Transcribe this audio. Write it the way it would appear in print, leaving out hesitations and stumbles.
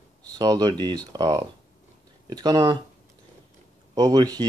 solder these all. It's gonna overheat.